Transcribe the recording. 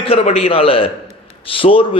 இருக்கிறபடியினால சோர்வு.